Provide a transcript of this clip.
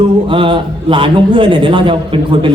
หลานของเพื่อนเนี่ยเดี๋ยวเราจะเป็นคนเป็น